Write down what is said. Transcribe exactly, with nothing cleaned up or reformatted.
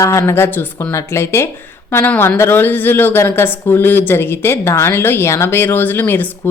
ఉదాహరణగా చూసుకున్నట్లయితే మనం వంద రోజులు కనుక స్కూలు జరిగితే దానిలో ఎనభై రోజులు మీరు స్కూల్.